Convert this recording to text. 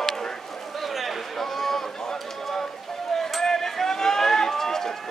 Already two steps.